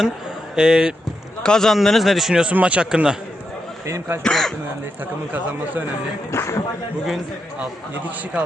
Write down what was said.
Kazandınız, ne düşünüyorsun maç hakkında? Benim kaç gol attığım önemli değil, takımın kazanması önemli. Bugün 7 kişi kaldı.